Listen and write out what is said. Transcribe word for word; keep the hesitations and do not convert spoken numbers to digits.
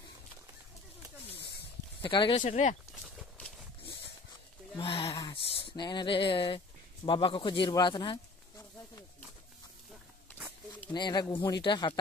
Sekali lagi sedria. Mas, nek रे बाबा को जीर बड़ा था। ने रे गुहुणीटा हटा।